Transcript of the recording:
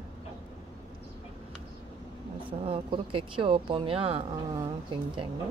그래서 그렇게 키워보면 굉장히.